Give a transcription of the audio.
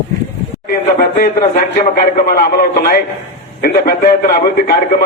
ఇంత పెద్ద ఎత్తున సంక్షేమ కార్యక్రమాలు అమలవుతున్నాయి, ఇంత పెద్ద ఎత్తున అభివృద్ధి కార్యక్రమాలు.